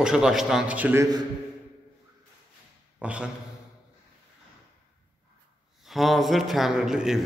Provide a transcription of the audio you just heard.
Qoşa daşdan tikilib. Baxın. Hazır təmirli ev.